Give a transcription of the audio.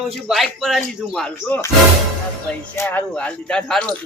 Bike પર આ લીધું મારું તો. આ પૈસા હારું હાલ લીધા સારું હતું.